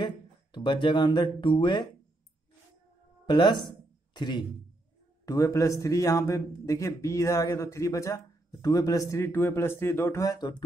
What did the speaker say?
तो बच जाएगा अंदर 2a plus 3, 2a plus 3। यहाँ पे देखिए b इधर आ गया तो 3 बचा, 2a plus 3, 2a plus 3 दो ठो है तो।